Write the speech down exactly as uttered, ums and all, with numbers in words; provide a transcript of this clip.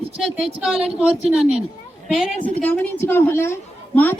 తెచ్చుకోవాలని కోరుచున్నాను నేను. పేరెంట్స్ ఇది గమనించుకోవాలా. మాత.